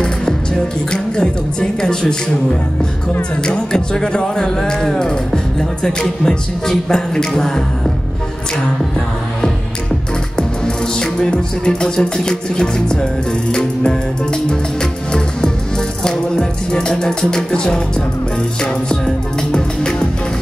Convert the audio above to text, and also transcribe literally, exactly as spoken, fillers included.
เธอกี่ครั้งเคยต้องเถียงกันชัวร์ๆคงทะเลาะกัน ช่วยกันร้องหน่อยแล้ว แล้วเธอคิดเหมือนฉันคิดบ้างหรือเปล่า ถามหน่อย ฉันไม่รู้สักนิดว่าฉันจะคิดจะคิดถึงเธอได้อย่างนั้น พอวันแรกที่เห็นอันนั้นเธอมันก็ชอบทำไม่ชอบฉัน